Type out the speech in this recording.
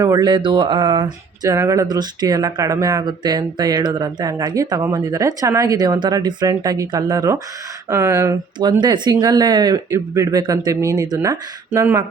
ಒಳ್ಳೆಯದು, ಜನಗಳ ದೃಷ್ಟಿ ಎಲ್ಲ ಕಡಿಮೆ ಆಗುತ್ತೆ ಅಂತ ಹೇಳಿದ್ರಂತೆ. ಹಂಗಾಗಿ ತಗೊಂಬಂದಿದ್ದಾರೆ. ಚೆನ್ನಾಗಿದೆ, ಒಂಥರ ಡಿಫ್ರೆಂಟಾಗಿ ಕಲ್ಲರು. ಒಂದೇ ಸಿಂಗಲ್ಲೇ ಬಿಡಬೇಕಂತೆ ಮೀನು ಇದನ್ನು. ನನ್ನ.